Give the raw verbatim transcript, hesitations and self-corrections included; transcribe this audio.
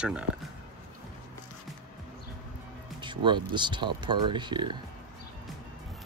Or not. Just rub this top part right here.